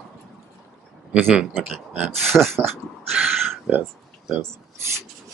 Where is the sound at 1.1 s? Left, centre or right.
Centre.